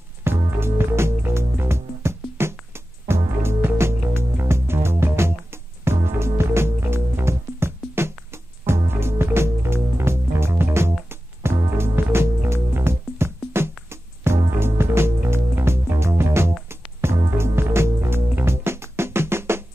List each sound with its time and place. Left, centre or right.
0.2 s music: right